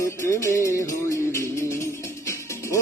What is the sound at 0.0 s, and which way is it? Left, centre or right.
Music, left.